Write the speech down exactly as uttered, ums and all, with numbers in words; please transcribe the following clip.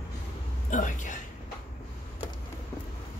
Okay.